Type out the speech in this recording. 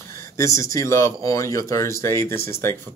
This is T-Love on your Thursday. This is Thankful.